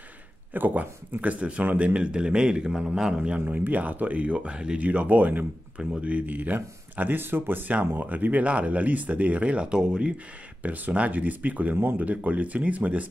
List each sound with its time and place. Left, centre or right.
0.5 s speech: right; by 3.2 s centre
3.3 s speech: right
10.6 s speech: right